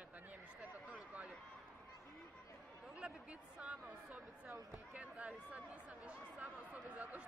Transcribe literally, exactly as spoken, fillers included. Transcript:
Nije mi šteta toliko, ali mogla bi biti sama u sobi ceo vikend, ali sad nisam više sama u sobi zato što